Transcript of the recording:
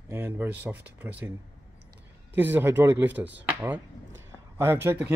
and very soft to press in. This is a hydraulic lifters. All right, I have checked the